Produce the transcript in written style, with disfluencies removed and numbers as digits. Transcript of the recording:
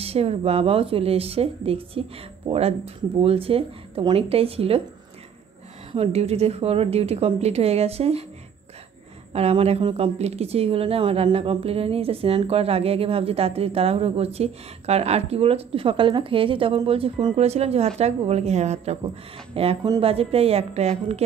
ওর বাবাও চলে এসছে, দেখছি পড়া বলছে, তো অনেকটাই ছিল। ওর ডিউটিতে, ওরও ডিউটি কমপ্লিট হয়ে গেছে, আর আমার এখনও কমপ্লিট কিছুই হলো না, আমার রান্না কমপ্লিট হয়নি। তো স্নান করার আগে আগে ভাবছি তাড়াতাড়ি তাড়াহুড়ো করছি, কারণ আর কি বলো তো, সকালে না খেয়েছি, তখন বলছি ফোন করেছিলাম যে ভাত রাখবো, বলে কি হ্যাঁ ভাত রাখো। এখন বাজে প্রায় 1টা, এখন কি।